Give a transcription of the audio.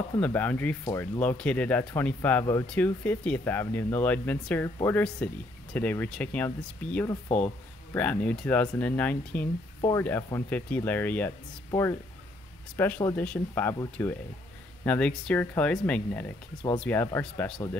Welcome to Boundary Ford, located at 2502 50th Avenue in the Lloydminster Border City. Today we're checking out this beautiful brand new 2019 Ford F-150 Lariat Sport Special Edition 502A. Now the exterior color is magnetic, as well as we have our special edition.